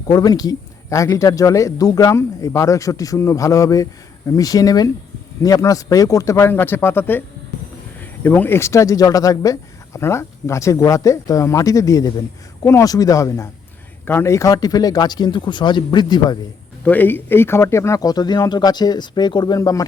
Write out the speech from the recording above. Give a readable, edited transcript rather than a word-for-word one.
করবেন কি, 1 লিটার জলে 2 গ্রাম এই 12-61-0 ভালোভাবে মিশিয়ে নেবেন, নিয়ে আপনারা স্প্রে করতে পারেন গাছের পাতাতে, এবং এক্সট্রা যে জলটা থাকবে আপনারা গাছের গোড়াতে মাটিতে দিয়ে দেবেন, কোনো অসুবিধা হবে না। কারণ এই খাবারটি ফেলে গাছ কিন্তু খুব সহজে বৃদ্ধি পাবে। তো এই খাবারটি আপনারা কতদিন অন্তর গাছে স্প্রে করবেন বা মাটি